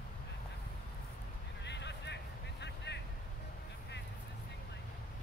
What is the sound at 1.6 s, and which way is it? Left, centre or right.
Vehicle, left.